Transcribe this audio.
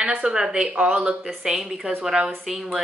Kind of so that they all look the same, because what I was seeing was